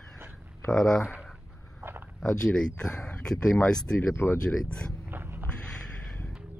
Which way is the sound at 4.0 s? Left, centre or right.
Left.